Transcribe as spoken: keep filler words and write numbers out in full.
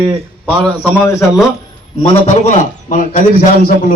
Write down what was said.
పార- సమావేశాల్లో మన తరఫున మన కదిరి శాసనసభ్యులు.